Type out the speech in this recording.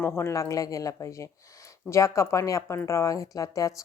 मोहन लागला गेला पाहिजे. ज्या कपाने आपण रवा घेतला त्याच.